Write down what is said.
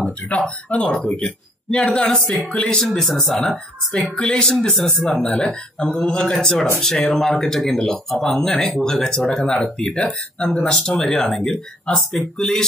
പറ്റും കേട്ടോ. അത് ഓർത്ത് വയ്ക്കുക. ഇനി അടുത്താണ് സ്പെക്കുലേഷൻ ബിസിനസ് ആണ്. സ്പെക്കുലേഷൻ ബിസിനസ് എന്ന് പറഞ്ഞാല് നമുക്ക് ഊഹക്കച്ചവടം, ഷെയർ മാർക്കറ്റ് ഒക്കെ ഉണ്ടല്ലോ. അപ്പൊ അങ്ങനെ ഊഹക്കച്ചവടമൊക്കെ നടത്തിയിട്ട് നമുക്ക് നഷ്ടം വരികയാണെങ്കിൽ ആ സ്പെക്കുലേഷൻ